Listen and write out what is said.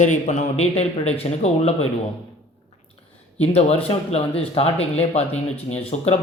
சரி, இப்போ நம்ம டீட்டெயில் ப்ரிடிக்ஷனுக்கு உள்ளே போயிடுவோம். இந்த வருஷத்தில் வந்து ஸ்டார்டிங்லேயே பார்த்தீங்கன்னு வச்சுங்க, சுக்கிர.